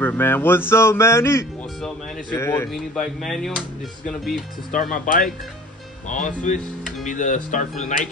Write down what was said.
Man, what's up, Manny? What's up, man? It's your boy Mini Bike Manuel. This is gonna be to start my bike. My on switch. It's gonna be the start for the night.